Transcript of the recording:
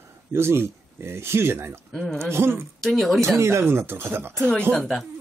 要するに、比喩じゃないの。本当に降りたんだ。本当に楽になったの、肩が。本当に降りたんだ。